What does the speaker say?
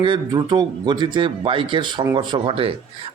দ্রুত গতিতে বাইকের সংঘর্ষ ঘটে।